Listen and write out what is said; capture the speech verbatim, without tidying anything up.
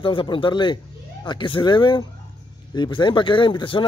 Vamos a preguntarle a qué se debe y pues también para que haga invitación.